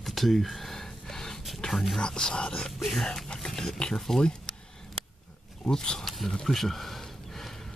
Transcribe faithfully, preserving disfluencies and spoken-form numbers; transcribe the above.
The two, turn your right side up here. If I can do it carefully. Whoops, did I push a